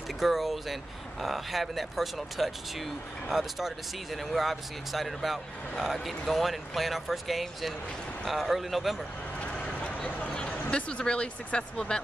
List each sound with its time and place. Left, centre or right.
0.2 s speech: centre
9.8 s a sound: left
10.7 s speech: left